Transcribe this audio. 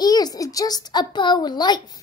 Ears is just about life.